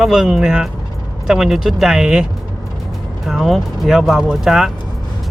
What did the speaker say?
มาเบิ่งนะฮะ จักมันอยู่จุดใด เอาเดี๋ยวบาวโบจะ